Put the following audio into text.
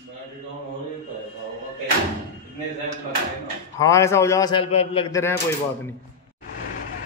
Battery down हो रही है तो ऐसा होगा, इतने सेल्फ लगते हैं ना। हाँ ऐसा हो जाएगा, सेल्फ वेल्फ लगते रहे, कोई बात नहीं।